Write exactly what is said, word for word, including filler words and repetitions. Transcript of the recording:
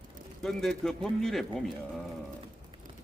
그런데 그 법률에 보면.